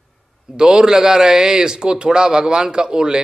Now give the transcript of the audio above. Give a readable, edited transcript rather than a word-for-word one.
दौड़ लगा रहे हैं इसको थोड़ा भगवान का ओर लेने।